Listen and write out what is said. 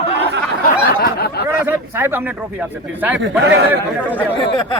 પટોડિયા સાહેબ, સાહેબ અમને ટ્રોફી આપશે પ્લીઝ. સાહેબ, પટોડિયા સાહેબ, અમને ટ્રોફી આપો.